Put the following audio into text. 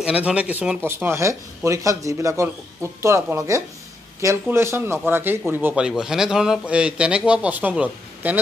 এনেধৰণে কিছুমান প্ৰশ্ন আহে পৰীক্ষাত, যিবিলাকৰ উত্তৰ আপোনালোকে কেলকুলেশ্যন নকৰাকেই কৰিব পাৰিব। সেনেধৰণৰ এই তেনেকুৱা প্ৰশ্নবোৰত। তেনে।